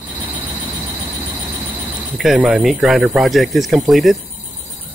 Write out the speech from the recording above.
Okay, my meat grinder project is completed.